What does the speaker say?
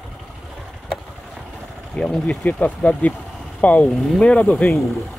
Que é um distrito da cidade de Palmeira dos Índios.